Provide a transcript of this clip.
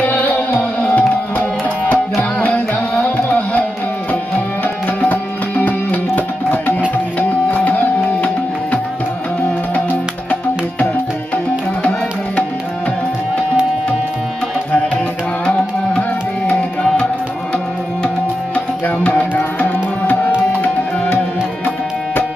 Rama Rama Hare Hare, Hare Krishna Hare Krishna, Krishna Krishna Hare Hare, Hare Rama Hare Rama, Rama Rama Hare Hare.